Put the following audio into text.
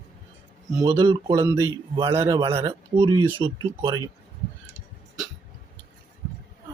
முதல் குழந்தை வளர வளர பூர்வீக சொத்து குறையும்.